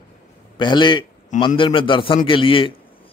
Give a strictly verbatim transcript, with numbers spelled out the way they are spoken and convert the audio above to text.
पहले मंदिर में दर्शन के लिए।